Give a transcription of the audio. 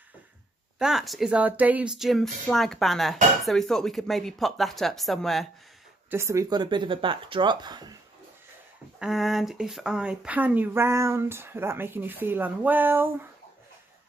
That is our Dave's Gym flag banner. So we thought we could maybe pop that up somewhere, just so we've got a bit of a backdrop. And if I pan you round without making you feel unwell,